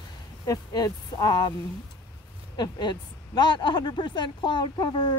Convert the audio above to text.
If it's not 100% cloud cover,